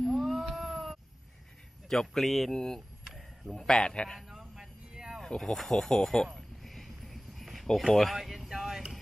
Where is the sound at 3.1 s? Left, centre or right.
Centre.